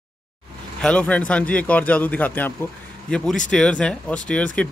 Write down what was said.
Hello friends, हाँ जी एक और जादू दिखाते हैं आपको। ये पूरी स्टेयर्स हैं और स्टेयर्स के